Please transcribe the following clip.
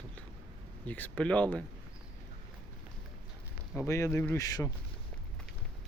Тут їх спиляли. Але я дивлюсь, що.